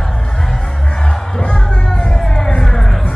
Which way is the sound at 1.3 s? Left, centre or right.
Left.